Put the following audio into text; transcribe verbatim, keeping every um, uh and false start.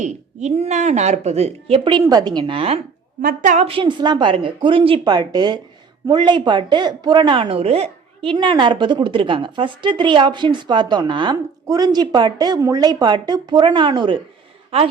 இன்னா நாற்பது. எப்படின்னு பார்த்தீங்கன்னா, மற்ற ஆப்ஷன்ஸ்லாம் பாருங்கள். குறிஞ்சிப்பாட்டு, முல்லைப்பாட்டு, புறநானூறு, இன்னா நாற்பது கொடுத்துருக்காங்க. First three options பார்த்தோன்னா குறிஞ்சிப்பாட்டு, முல்லைப்பாட்டு, புறநானூறு.